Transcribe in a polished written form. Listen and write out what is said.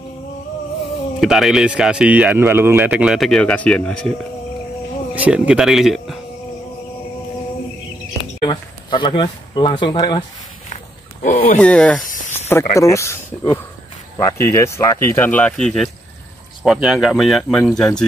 Kita rilis, kasihan walaupun ledek-ledek ya kasihan Mas. Kasihan, kita rilis ya. Oke, Mas, tarik lagi Mas, langsung tarik Mas. Oh iya, yeah. Trek terus. Lagi guys, lagi dan lagi guys. Spotnya nggak menjanjikan.